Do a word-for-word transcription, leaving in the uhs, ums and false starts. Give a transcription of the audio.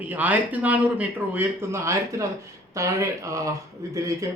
ഈ ആയിരത്തി നാനൂറ് മീറ്റർ ഉയരത്തുന്ന ആയിരത്തിന് താഴെ ആ, ഇതിലേക്ക്.